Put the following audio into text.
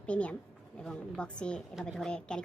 Premium এবং বক্সে এভাবে ধরে ক্যারি।